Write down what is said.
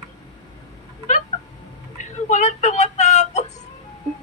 Walang tumatapos.